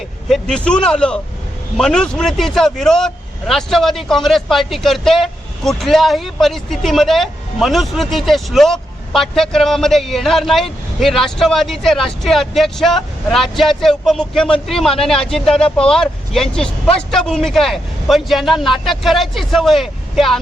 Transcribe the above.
हे दिसून आलं. मनुस्मृतीचा विरोध राष्ट्रवादी काँग्रेस पार्टी करते. कुठल्याही परिस्थितीमध्ये मनुस्मृतीचे श्लोक पाठ्यक्रमामध्ये येणार नाहीत, ही राष्ट्रवादीचे राष्ट्रीय अध्यक्ष, राज्याचे उपमुख्यमंत्री माननीय अजितदादा पवार यांची स्पष्ट भूमिका आहे. पण ज्यांना नाटक करायची सवय ते.